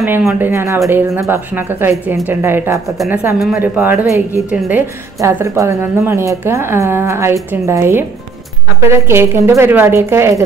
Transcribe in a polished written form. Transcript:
സമയം കൊണ്ട് ഞാൻ അവിടെ ഇരുന്ന് ഭക്ഷണമൊക്കെ കഴിച്ച് കഴിഞ്ഞിട്ടുണ്ടായിട്ട്. അപ്പം തന്നെ സമയം ഒരുപാട് വൈകിയിട്ടുണ്ട്. രാത്രി 11 മണിയൊക്കെ ആയിട്ടുണ്ടായി. അപ്പോൾ ഇത് കേക്കിന്റെ പരിപാടിയൊക്കെ.